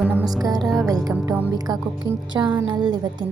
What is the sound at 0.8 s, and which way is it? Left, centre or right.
A woman's voice, centre.